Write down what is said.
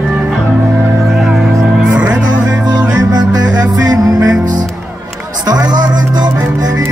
Freda heuvel med det er Finnmix. Stylar ut og.